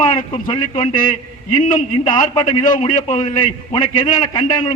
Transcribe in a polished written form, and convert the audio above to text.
சொல்லிக்கொண்டு இன்னும் இந்த ஆர்ப்பாட்டம் இதோ முடிய போவதில்லை. உனக்கு எதிரான கண்டனங்களும்.